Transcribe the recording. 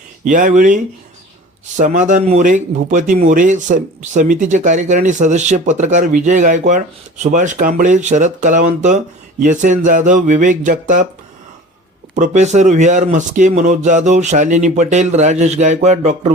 यावेळी समाधान मोरे, भूपती मोरे, समितीचे कार्यकारिणी सदस्य पत्रकार विजय गायकवाड, सुभाष कांबळे, शरद कलावंत, SN Jadhav, Vivek Jagtap, professor VR Mhaske, Manoj Jadhav, Shalini Patel, Rajesh Gaikwad, doctor.